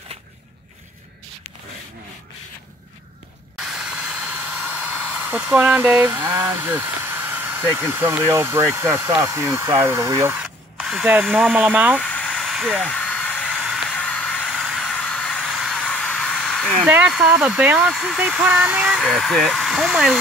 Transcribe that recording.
What's going on, Dave? I'm just taking some of the old brake dust off the inside of the wheel. Is that a normal amount? Yeah. And that's all the balances they put on there? That's it. Oh my